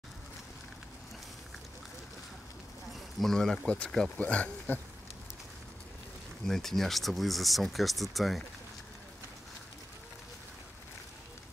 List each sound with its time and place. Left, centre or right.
3.2 s speech: centre
4.2 s speech: centre
6.4 s speech: centre